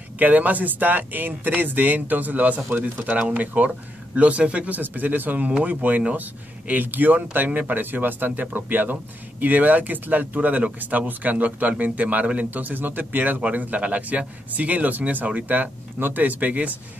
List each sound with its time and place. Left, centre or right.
0.2 s speech: right